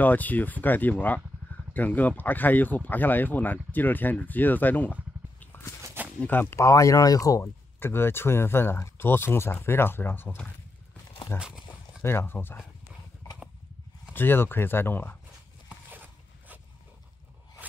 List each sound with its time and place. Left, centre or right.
0.0 s speech: left
5.4 s walk: left
6.0 s a sound: right
6.4 s speech: left
7.8 s speech: left
11.3 s horse: centre
12.0 s speech: left
14.1 s speech: left
15.9 s a sound: right